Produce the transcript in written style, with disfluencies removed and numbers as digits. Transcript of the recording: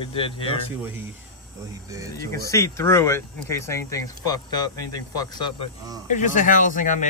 We did here. Y'all see what he did. You can see through it in case anything's fucked up, anything fucks up. But it's just a housing I made.